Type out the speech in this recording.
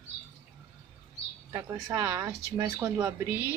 Tá com essa haste, mas quando abrir,